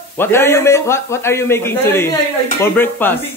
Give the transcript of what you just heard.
What are you making today for breakfast?